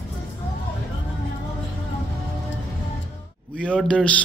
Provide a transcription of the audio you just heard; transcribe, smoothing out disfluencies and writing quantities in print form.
We ordered